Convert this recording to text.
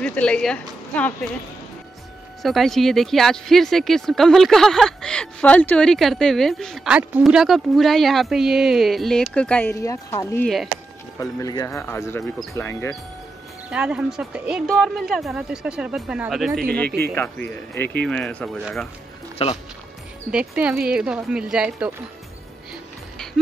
तलैया कहाँ पे है? सो गाइस ये देखिए आज फिर से कृष्ण कमल का फल चोरी करते हुए आज पूरा का पूरा यहाँ पे ये लेक का एरिया खाली है। फल मिल गया है, आज रवि को खिलाएंगे। आज हम सबका एक दो और मिल जाता ना तो इसका शरबत बना देना, अरे ठीक है, एक ही काफ़ी है, एक ही में सब हो जाएगा। चलो देखते हैं अभी एक दो और मिल जाए तो।